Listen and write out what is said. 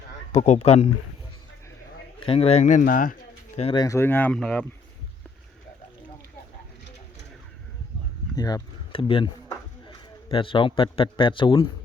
ประกบกัน แข็งแรงแน่นหนา แข็งแรงสวยงามนะครับ นี่ครับ ทะเบียน 828880